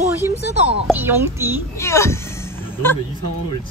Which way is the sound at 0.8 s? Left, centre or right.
Centre.